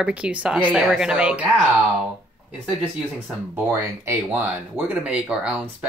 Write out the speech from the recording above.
Barbecue sauce that we're gonna make. Now, instead of just using some boring A1, we're gonna make our own special.